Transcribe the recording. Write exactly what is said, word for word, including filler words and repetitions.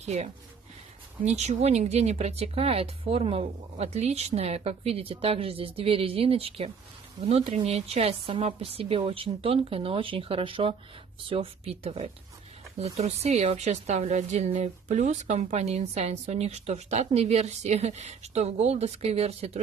Ничего нигде не протекает, форма отличная. Как видите, также здесь две резиночки. Внутренняя часть сама по себе очень тонкая, но очень хорошо все впитывает. За трусы я вообще ставлю отдельный плюс компании InScience. У них что в штатной версии, что в голдовской версии.